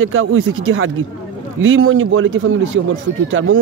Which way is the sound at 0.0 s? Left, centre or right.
Right.